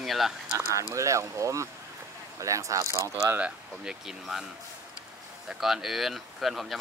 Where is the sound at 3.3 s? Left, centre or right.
Centre.